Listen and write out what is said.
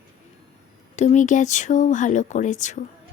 তুমি গেছো, ভালো করেছো।